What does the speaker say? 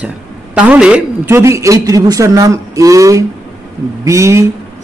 তাহলে যদি এই ত্রিভুজটার নাম এ বি।